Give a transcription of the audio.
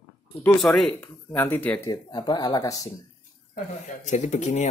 Itu sorry, nanti diedit apa ala kasing. Jadi begini ya.